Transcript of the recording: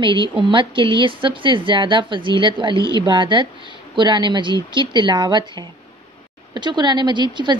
मेरी उम्मत के लिए सबसे ज़्यादा फजीलत वाली इबादत कुरान मजीद की तिलावत है। बच्चों, कुरान मजीद की।